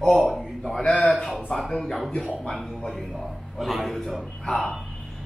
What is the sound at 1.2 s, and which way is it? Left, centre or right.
Speech, centre.